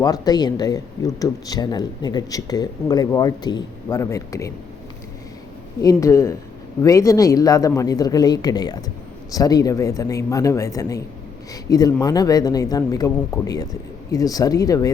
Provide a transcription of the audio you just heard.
வார்த்தை என்ற YouTube channel நிகழ்ச்சிக்கு உங்களை வாழ்த்தி வரவேற்கிறேன். இன்று வேதனை இல்லாத மனிதர்களே கிடையாது. சரீர வேதனை, மனவேதனை. இதில் மனவேதனை தான் மிகவும் கூடியது. இது சரீர